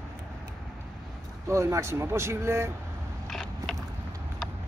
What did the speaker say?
Todo el máximo posible.